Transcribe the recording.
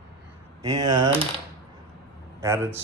And added